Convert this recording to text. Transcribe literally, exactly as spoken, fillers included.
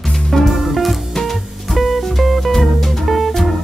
(no speech)